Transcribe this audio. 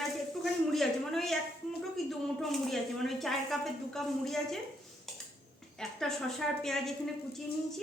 আছে, একটুখানি মুড়ি আছে, মানে ওই এক মুঠো কি দু মুঠো মুড়ি আছে, মানে ওই চায়ের কাপের 2 কাপ মুড়ি আছে। একটা শসা আর পেঁয়াজ এখানে কুচিয়ে নিয়েছি।